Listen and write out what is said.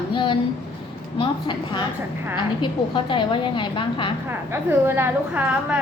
เงิน มอบฉันทะ มอบฉันทะ อันนี้พี่ปูเข้าใจว่ายังไงบ้างคะ ค่ะ ก็คือเวลาลูกค้ามา